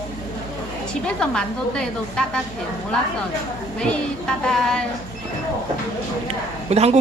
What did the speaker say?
집에서 만들 때도 따뜻해요. 몰랐어요. 왜 따뜻? 근데 한국.